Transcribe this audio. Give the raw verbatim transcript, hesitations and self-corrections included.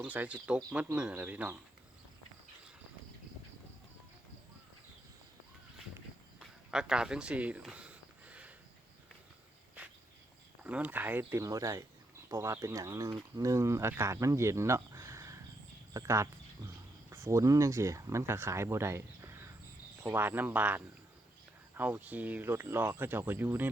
งสัยสิตกหมดมื้อแหละพี่น้อง อากาศจั่งซี้ มันขายไอติมบ่ได้ เพราะว่าเป็นหยังหนึ่งหนึ่งอากาศมันเย็นเนาะ อากาศ ฝนจั่งซี้มันก็ขายบ่ได้ เพราะว่านำบ้าน เราขี่รถเลาะเขาเจ้าก็อยู่ใน